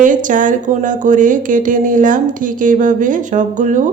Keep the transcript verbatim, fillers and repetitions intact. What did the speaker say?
চার কোনা করে কেটে নিলাম ঠিক এইভাবে সবগুলো।